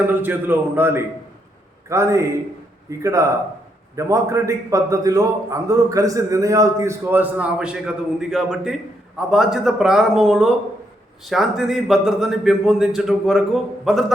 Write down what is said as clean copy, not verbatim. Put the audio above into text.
General చేతిలో ఉండాలి. కానీ ఇక్కడ డెమోక్రటిక్ పద్ధతిలో అందరూ కలిసి నిర్ణయాలు తీసుకోవాల్సిన ఆవశ్యకత ఉంది. కాబట్టి ఆ బాధ్యత ప్రారంభంలో శాంతిని భద్రతని పెంపొందించడం కొరకు భద్రతా.